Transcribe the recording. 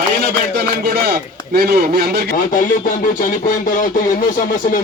అయినా పెడతానని కూడా నేను మీ అందరికీ. నా తల్లి తండ్రి చనిపోయిన తర్వాత ఎన్నో సమస్యలు.